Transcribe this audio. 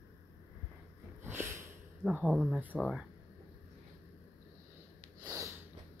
The hole in my floor.